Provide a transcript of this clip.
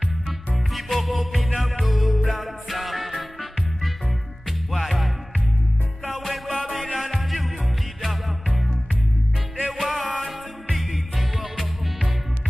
People up in a roadblock song. Why? 'Cause when Babylon duke you down, they want to beat you up.